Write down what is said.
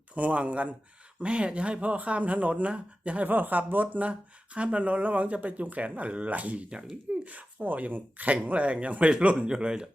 ห่วงกัน แม่อย่าให้พ่อข้ามถนนนะอย่าให้พ่อขับรถนะข้ามถนนระวังจะไปจูงแขนอะไรเนี่ย พ่อยังแข็งแรงยังไม่รุ่นอยู่เลยเนี่ย